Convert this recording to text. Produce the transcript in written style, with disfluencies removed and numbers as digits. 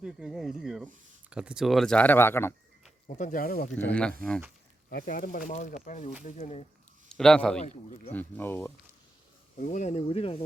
ഇട്ട് കഴിഞ്ഞാൽ എലി കയറും. കത്തിച്ചതുപോലെ ചാരമാക്കണം. മൊത്തം ചാരമാക്കി. ആ ചാരം പരമാവധി കപ്പയുടെ ചുവട്ടിലേക്ക് തന്നെ ഇടാൻ സാധിക്കും. കൊടുക്കുക. ഉവ്വ്. അതുപോലെ തന്നെ ഒരു കാരണം.